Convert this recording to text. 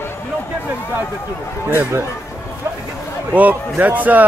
You don't get many guys that do it. Yeah, but well, that's.